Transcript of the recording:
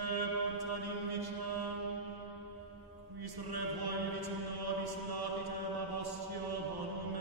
Ad invicem, quis revolvit nobis lapidem ab ostio.